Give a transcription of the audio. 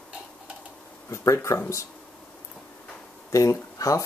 of breadcrumbs. Then half